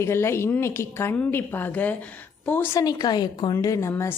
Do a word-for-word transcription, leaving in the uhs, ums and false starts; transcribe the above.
இன்னைக்கு கண்டிப்பாக பூசணிக்காயை கொண்டு நம்ம.